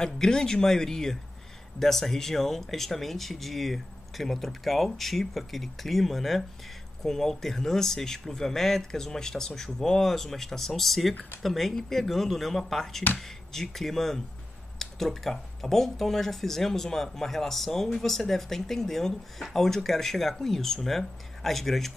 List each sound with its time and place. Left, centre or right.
0.0 s speech: centre